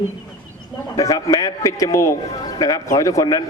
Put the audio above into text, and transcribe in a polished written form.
นะครับแมสปิดจมูกนะครับ ขอให้ทุกคนนั้น